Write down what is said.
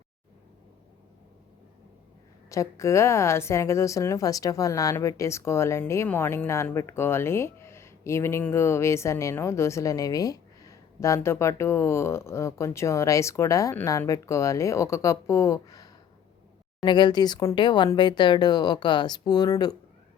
చక్కగా శనగ దోశలను first of all నానబెట్టేసుకోవాలండి. Morning నానబెట్టుకోవాలి. Evening వేసాను నేను దోశలు అనేవి. దాంతోపాటు కొంచెం రైస్ కూడా నానబెట్టుకోవాలి. ఒక కప్పు శనగలు తీసుకుంటే 1/3 ఒక స్పూనుడు.